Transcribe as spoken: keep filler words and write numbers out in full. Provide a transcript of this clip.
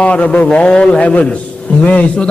Above all heavens. Nggih.